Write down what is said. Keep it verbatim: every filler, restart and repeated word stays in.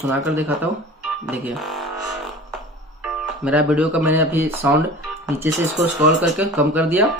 सुना कर दिखाता हूँ। देखिए मेरा वीडियो का मैंने अभी साउंड नीचे से इसको स्क्रॉल करके कम कर दिया।